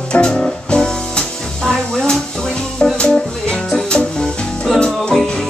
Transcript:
I will dwindle into glowy.